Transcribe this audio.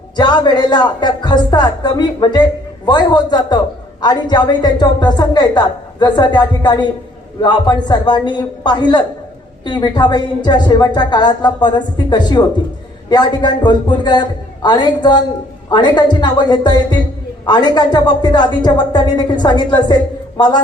ज्या वेळेला त्या खचतात, कमी म्हणजे वय होत जातं आणि ज्यावेळी त्यांच्यावर प्रसंग येतात, जसं त्या ठिकाणी आपण सर्वांनी पाहिलं की विठाबाईंच्या शेवटच्या काळातला परिस्थिती कशी होती. या ठिकाणी ढोलपूरकर अनेक जण, अनेकांची नावं घेता येतील. अनेकांच्या बाबतीत आधीच्या वक्त्यांनी देखील सांगितलं असेल मला.